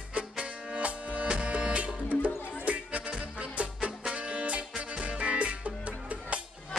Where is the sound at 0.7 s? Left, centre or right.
Right.